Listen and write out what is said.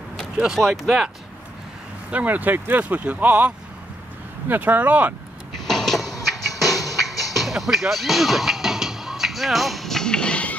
Just like that. Then I'm going to take this, which is off, I'm going to turn it on. And we got music. Now,